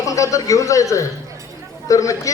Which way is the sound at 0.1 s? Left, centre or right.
Left.